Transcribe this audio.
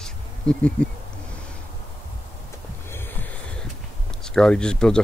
Scotty just built a